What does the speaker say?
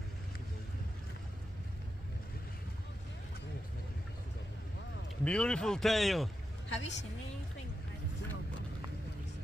Beautiful tail. Have you seen anything?